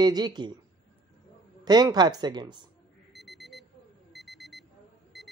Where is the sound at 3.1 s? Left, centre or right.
Centre.